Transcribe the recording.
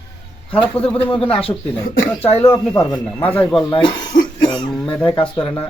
খারাপ কাজের প্রতি মনে করেন আসক্তি নেই, চাইলেও আপনি পারবেন না, মাজায় বল নাই, মেধায় কাজ করে না।